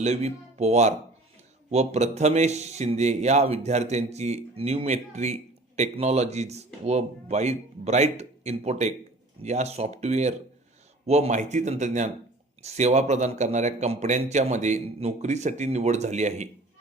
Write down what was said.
पल्लवी पवार व प्रथमेश शिंदे या विद्यार्थ्यांची न्यूमेट्री टेक्नॉलॉजीज व ब्राईट इन्फोटेक या सॉफ्टवेअर व माहिती तंत्रज्ञान सेवा प्रदान करणाऱ्या कंपन्यांच्यामध्ये नोकरीसाठी निवड झाली आहे.